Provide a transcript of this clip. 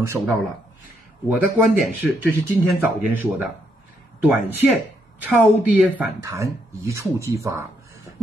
收到了。我的观点是，这是今天早间说的，短线超跌反弹一触即发。